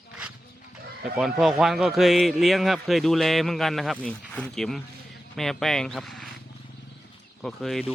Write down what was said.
แต่ก่อนพ่อควานก็เคยเลี้ยงครับ เคยดูแลเหมือนกันนะครับ นี่คุณจิ๋ม แม่แป้งครับ ก็เคยดู